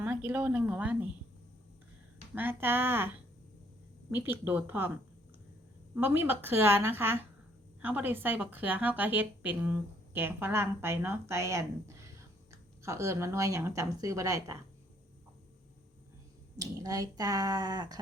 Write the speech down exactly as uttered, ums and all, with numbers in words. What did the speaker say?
มากิโลหนึ่งเมื่อวานนี่ มาจ้า มีพริกโดดพร้อม บ่มีบักเขือนะคะ เฮาบ่ได้ใส่บักเขือเฮาก็เฮ็ดเป็นแกงฝรั่งไปเนาะใส่อัน เขาเอิ้นว่าหน่วยหยังจำชื่อบ่ได้จ้ะ นี่เลยจ้า。